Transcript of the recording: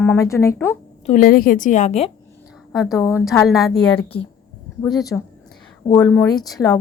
মামামের জন্য একটু তুলে রেখেছি আগে, তো ঝাল না দিয়ে আর কি, বুঝেছো? গোলমরিচ, লবণ।